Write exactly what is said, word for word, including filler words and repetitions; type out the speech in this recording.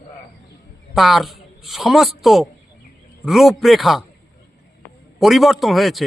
তার সমস্ত রূপরেখা পরিবর্তন হয়েছে।